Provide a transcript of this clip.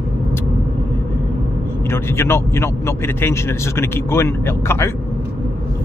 You know, you're not paying attention and it's just going to keep going, it'll cut out.